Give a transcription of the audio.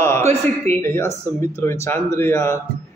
Ko si ti? Ja sam Mitrović Andrija.